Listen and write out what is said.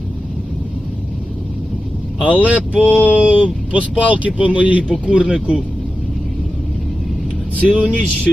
Але по спалки по моїй, по курнику, цілу ніч.